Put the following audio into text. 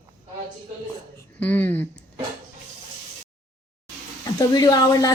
तर व्हिडिओ आवडला.